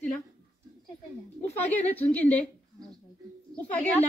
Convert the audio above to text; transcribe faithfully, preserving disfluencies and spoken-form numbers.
La. Ufakeni edrinkini le? Ufakeni la?